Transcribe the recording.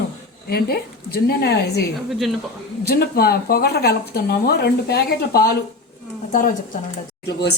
ఏంటి జున్ను, ఇది జున్ను పొగట కలుపుతున్నాము. 2 ప్యాకెట్ల పాలు, తర్వాత చెప్తాను. పోసి.